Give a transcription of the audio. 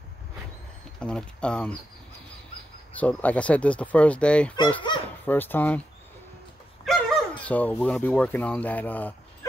I'm gonna so like I said, this is the first day, first time. So we're gonna be working on that.